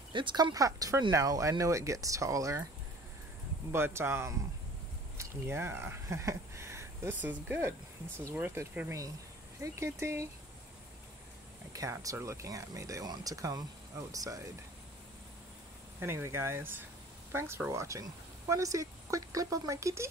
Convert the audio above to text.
It's compact for now. I know it gets taller, but yeah, this is good. This is worth it for me. Hey, kitty. My cats are looking at me. They want to come outside. Anyway, guys, thanks for watching. Want to see a quick clip of my kitty?